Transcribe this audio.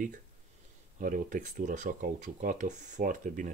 Are o textură așa cauciucată, foarte bine.